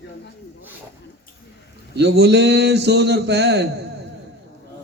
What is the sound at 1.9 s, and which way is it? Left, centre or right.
A man's voice, right.